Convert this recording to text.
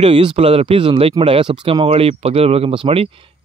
Video useful ಆದರೆ please ಒಂದು like ಮಾಡಿ, ಹಾಗೆ ಸಬ್ಸ್ಕ್ರೈಬ್ ಮಾಡಿ, ಪಕ್ಕದಲ್ಲಿ ಬೆಲ್ ಪ್ರೆಸ್ ಮಾಡಿ.